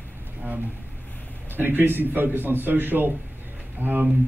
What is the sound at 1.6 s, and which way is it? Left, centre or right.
Speech, right.